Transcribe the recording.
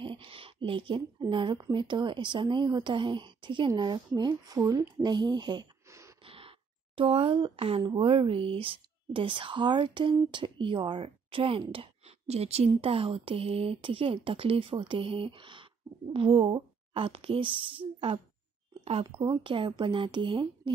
है, लेकिन नरक में तो ऐसा नहीं होता है, ठीक है, नरक में फूल नहीं है। Toil and worries disheartened your trend. जो चिंता होते हैं, ठीक है, तकलीफ होते हैं, वो आपको क्या बनाती है?